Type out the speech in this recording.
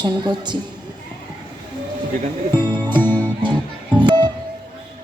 করছি। যেখান থেকে।